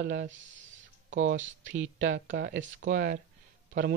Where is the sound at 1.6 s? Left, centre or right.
Right.